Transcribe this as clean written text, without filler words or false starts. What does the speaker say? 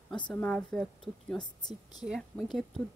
Ansanm avèk tout yon sticker. Mwen gen tout.